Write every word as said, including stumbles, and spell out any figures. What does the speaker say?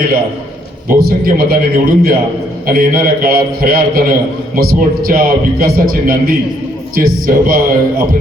बहुसंख्य मताने निवडून द्या आणि येणाऱ्या काळात खऱ्या अर्थानं म्हसवडच्या विकासाची नांदीचे सहभाग आपण.